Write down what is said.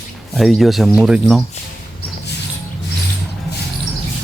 આવી ગયો છે મુહૂર્તનો.